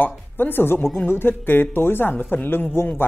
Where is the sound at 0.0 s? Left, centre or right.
Left.